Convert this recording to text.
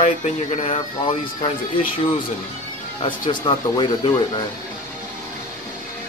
Then you're gonna have all these kinds of issues, and that's just not the way to do it, man.